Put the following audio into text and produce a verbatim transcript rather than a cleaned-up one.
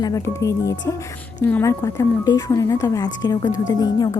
বাটি ধুয়ে দিয়েছে। আমার কথা মোটেই শোনে না, তবে আজকের ওকে ধুতে দিইনি, ওকে।